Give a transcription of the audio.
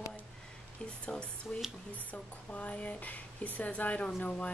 He's so sweet and he's so quiet. He says, I don't know why.